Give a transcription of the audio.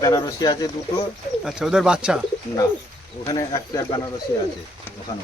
বেনারসি আছে দুটো। আচ্ছা, ওদের বাচ্চা? না, ওখানে এক পেয়ার বেনারসি আছে ওখানে।